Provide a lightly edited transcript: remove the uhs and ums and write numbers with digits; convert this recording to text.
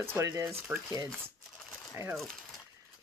That's what it is for kids, I hope.